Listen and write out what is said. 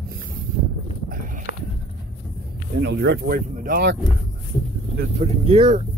Then it'll drift away from the dock. Just put it in gear.